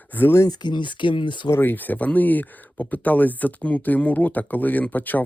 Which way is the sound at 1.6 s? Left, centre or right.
Left.